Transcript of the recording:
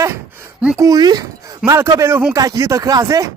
M kouri, m al kanpe devan yon kay ki gentan kraze.